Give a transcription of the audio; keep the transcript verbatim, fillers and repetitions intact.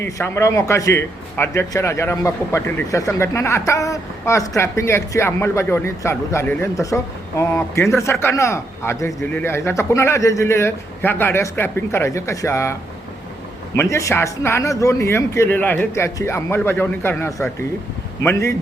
शामराव मोकाशी, अध्यक्ष, राजाराम बापू पाटील रिक्षा संघटना. आणि आता स्क्रॅपिंग ॲक्टची अंमलबजावणी चालू झालेली आहे आणि तसं अ, केंद्र सरकारनं आदेश दिलेले आहेत. आता कुणाला आदेश दिलेले आहेत? ह्या गाड्या स्क्रॅपिंग करायच्या कशा? म्हणजे शासनानं जो नियम केलेला आहे त्याची अंमलबजावणी करण्यासाठी म्हणजे.